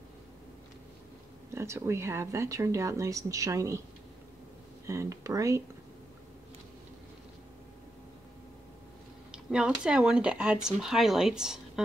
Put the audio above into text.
That's what we have. That turned out nice and shiny and bright. Now let's say I wanted to add some highlights.